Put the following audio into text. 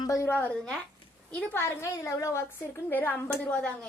50 ரூபா வருதுங்க. இது பாருங்க, இதுல எவ்வளவு ஒர்க்ஸ் இருக்குன்னு. வெறும் 50 ரூபா தாங்க.